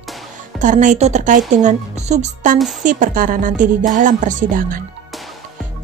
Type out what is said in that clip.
Karena itu terkait dengan substansi perkara nanti di dalam persidangan.